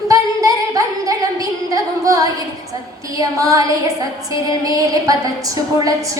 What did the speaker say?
ബന്ദരൽ ബന്തളം ബിന്ദവും വായിൽ സത്യമാലയ സച്ചിരിൽ മേലെ പതച്ചു പുളച്ചു.